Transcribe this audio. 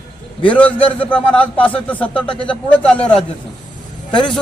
बेरोजगारीचं प्रमाण आज 65 ते 70 टक्क्याच्या पुढे चाललं राज्याचं, तरी.